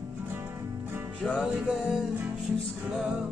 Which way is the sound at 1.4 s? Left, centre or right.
Centre.